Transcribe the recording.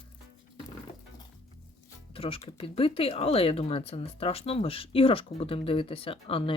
Трошки підбитий, але я думаю, це не страшно. Ми ж іграшку будемо дивитися, а не